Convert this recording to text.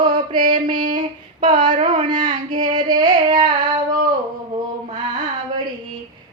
પ્રેમે પરોણા ઘેરે આવો હો માવડી.